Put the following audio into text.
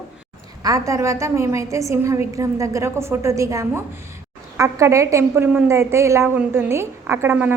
ఆ తర్వాత మేమైతే సింహ విగ్రహం దగ్గర ఒక ఫోటో దిగాము. అక్కడే టెంపుల్ ముందైతే ఇలా ఉంటుంది. అక్కడ మనం.